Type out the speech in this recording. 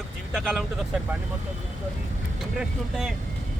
జీవితకాలం ఉంటుంది. ఒకసారి బండి మొత్తం చూసుకొని ఇంట్రెస్ట్ ఉంటే.